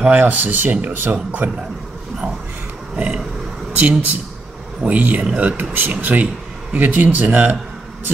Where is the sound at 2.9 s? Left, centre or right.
Right.